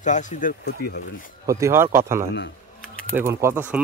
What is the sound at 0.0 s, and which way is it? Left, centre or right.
Speech, left.